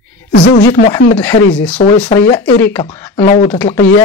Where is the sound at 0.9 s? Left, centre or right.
Centre.